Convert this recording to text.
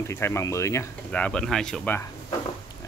Thì thay màng mới nhá, giá vẫn 2,3 triệu.